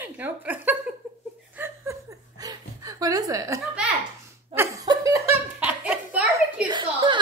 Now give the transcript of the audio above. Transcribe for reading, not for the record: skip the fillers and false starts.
Nope. What is it? Not bad. Not bad. It's barbecue sauce.